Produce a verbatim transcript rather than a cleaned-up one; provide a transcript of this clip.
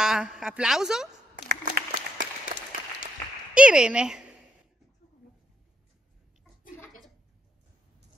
Applauso. Irene.